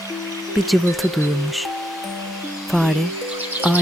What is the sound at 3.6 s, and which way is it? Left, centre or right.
Music, centre.